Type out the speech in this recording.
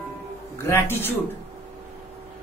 Gratitude.